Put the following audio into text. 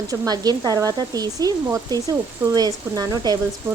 కొంచెం మగ్గిన తర్వాత తీసి మూత తీసి ఉప్పు వేసుకున్నాను టేబుల్ స్పూన్.